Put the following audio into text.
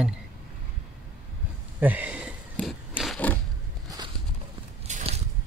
Eh.